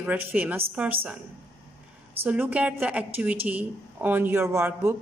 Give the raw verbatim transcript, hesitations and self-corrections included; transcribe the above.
Favorite famous person. So look at the activity on your workbook.